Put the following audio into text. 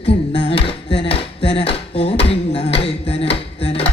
കണ്ണാടി തന തന ഓ പെണ്ണാളെ തന തന.